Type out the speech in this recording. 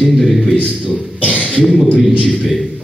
Intendere questo, fermo principe.